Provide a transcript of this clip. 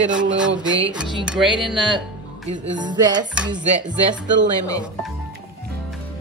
A little bit. She grating up zest, you zest the lemon.